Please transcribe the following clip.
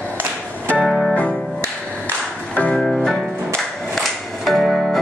(no speech)